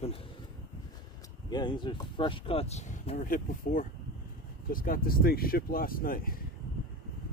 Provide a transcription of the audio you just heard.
Yeah, these are fresh cuts, never hit before. Just got this thing shipped last night.